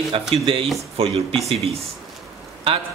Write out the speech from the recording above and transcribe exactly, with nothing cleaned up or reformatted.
A few days for your P C Bs. Add